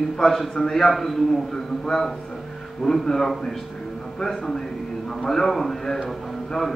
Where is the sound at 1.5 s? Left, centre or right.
Centre.